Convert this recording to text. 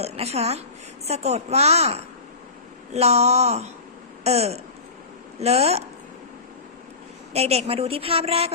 นะคะ สะกดว่า ลอ เออ เลอะ เด็กๆมาดูที่ภาพแรก